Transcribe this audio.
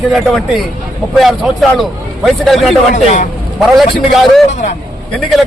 చెందినటువంటి 36 సంవత్సరాలు వయసు కలిగినటువంటి వరలక్ష్మి గారు ఎన్నికల.